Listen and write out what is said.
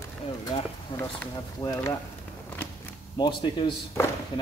There we go. What else do we have to pull out of that? More stickers.